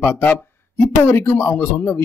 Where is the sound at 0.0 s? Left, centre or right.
Left.